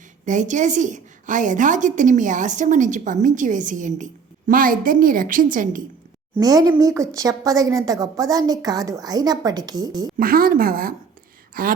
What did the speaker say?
దయచేసి ఆ యధాజిత్తుని మీ ఆశ్రమం నుంచి పంపించి వేసేయండి. మా ఇద్దరినీ రక్షించండి. నేను మీకు చెప్పదగినంత గొప్పదాన్ని కాదు. అయినప్పటికీ మహానుభావ, ఆ